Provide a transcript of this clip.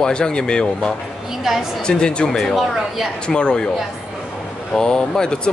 晚上也没有吗？应该是。今天就没有。 Tomorrow, yeah. Tomorrow 有。 Yes. 哦，卖的这。